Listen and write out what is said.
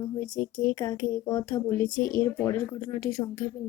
হয়েছে, কে কাকে কথা বলেছে। এর পরের ঘটনাটি সংক্ষেপে।